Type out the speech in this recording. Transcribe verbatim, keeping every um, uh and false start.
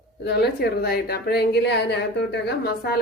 ഇതുപോലെ ചെറുതായിട്ട്, അപ്പോഴെങ്കിലേ അതിനകത്തോട്ടൊക്കെ മസാല.